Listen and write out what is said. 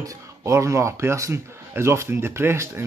or another person is often depressed and